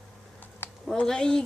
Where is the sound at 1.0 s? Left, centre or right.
Centre.